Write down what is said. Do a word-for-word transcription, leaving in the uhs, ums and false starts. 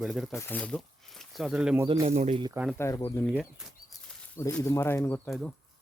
ಬೆಳೆದಿರ್ತಕ್ಕಂಥದ್ದು. So ಅದರಲ್ಲಿ ಮೊದಲನೇ ನೋಡಿ, ಇಲ್ಲಿ ಕಾಣ್ತಾ ಇರ್ಬೋದು ನಿಮಗೆ. ನೋಡಿ, ಇದು ಮರ ಏನು ಗೊತ್ತಾ ಇದು?